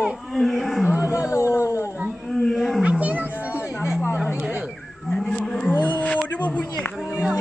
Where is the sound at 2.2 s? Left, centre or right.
Centre.